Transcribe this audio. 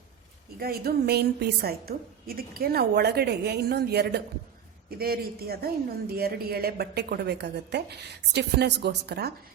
ಈಗ ಇದು main piece ಆಯಿತು. ಇದಕ್ಕೆ ನಾವು ಒಳಗಡೆಗೆ ಇನ್ನೊಂದು ಎರಡು ಇದೇ ರೀತಿಯಾದ ಇನ್ನೊಂದು ಎರಡು ಎಳೆ ಬಟ್ಟೆ ಕೊಡಬೇಕಾಗತ್ತೆ ಸ್ಟಿಫ್ನೆಸ್ಗೋಸ್ಕರ.